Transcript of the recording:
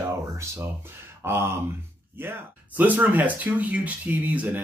Shower. So, yeah. So this room has two huge TVs in it.